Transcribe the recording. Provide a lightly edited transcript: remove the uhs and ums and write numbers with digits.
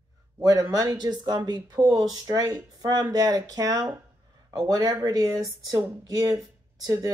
Where the money just going to be pulled straight from that account or whatever it is to give to